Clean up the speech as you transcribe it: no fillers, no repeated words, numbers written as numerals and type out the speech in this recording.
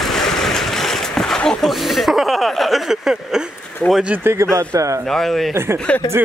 What'd you think about that? Gnarly. Dude.